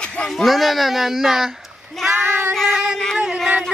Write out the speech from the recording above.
Na na na na na. Na na na na.